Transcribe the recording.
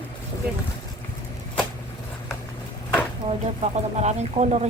Sige. Order pa ako ng maraming color.